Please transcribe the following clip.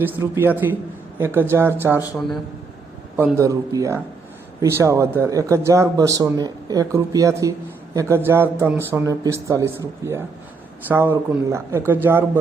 રૂપિયાથી 1415 રૂપિયા. વિસાવદર 1201 રૂપિયાથી 1345 રૂપિયા. સાવરકુંડલા 1000.